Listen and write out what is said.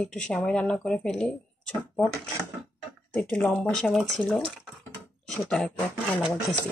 একটু সেমাই রান্না করে ফেলি ছটপট। তো একটু লম্বা সেমাই ছিল, সেটা এখন রান্না করতেছি।